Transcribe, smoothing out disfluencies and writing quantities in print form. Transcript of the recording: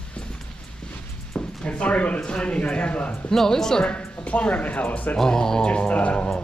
And sorry about the timing. I have a No, it's plumber at my house. That just